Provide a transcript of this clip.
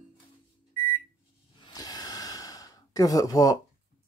Give it, what,